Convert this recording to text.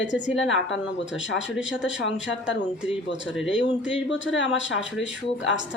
বেঁচে ছিলেন 58 বছর। শাশুড়ির সাথে সংসার তার 29 বছরের। এই 29 বছরে আমার শাশুড়ির সুখ আস্থা।